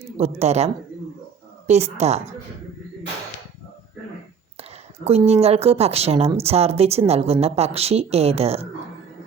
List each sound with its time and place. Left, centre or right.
0.2 s speech: right
5.0 s speech: right